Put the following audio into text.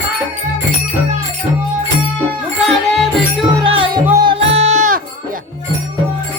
मुखाने विठुराय बोला. या.